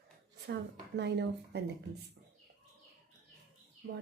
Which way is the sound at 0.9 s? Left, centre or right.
Right.